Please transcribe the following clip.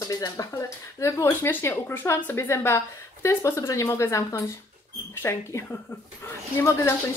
Sobie zęba, ale żeby było śmiesznie, ukruszyłam sobie zęba w ten sposób, że nie mogę zamknąć szczęki. Nie mogę zamknąć.